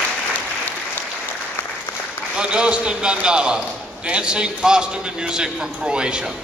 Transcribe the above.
The Ghost and Mandala, dancing, costume, and music from Croatia.